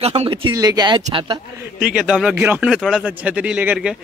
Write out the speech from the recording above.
काम का चीज लेके आया, छाता, ठीक है। तो हम लोग ग्राउंड में थोड़ा सा छतरी लेकर के।